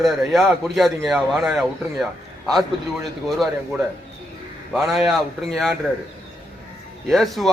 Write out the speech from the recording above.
ஐயா குடிக்காதீங்கய்யா, வானாயா விட்டுருங்கய்யா. ஆஸ்பத்திரி ஊழியத்துக்கு வருவார் என் கூட, வானாயா விட்டுருங்கயான்றாரு. இயேசு.